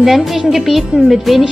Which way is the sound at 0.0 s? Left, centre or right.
Centre.